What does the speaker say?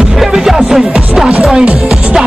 Every girl sing, start wine, start.